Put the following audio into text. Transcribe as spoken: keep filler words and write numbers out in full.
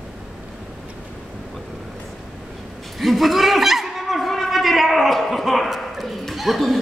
Ну, по-дурацьки. Ну, по-дурацьки не можу не матеріалу. Ото.